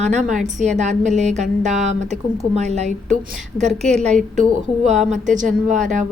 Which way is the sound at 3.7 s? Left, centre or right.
Centre.